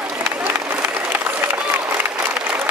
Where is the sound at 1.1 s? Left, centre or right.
Right.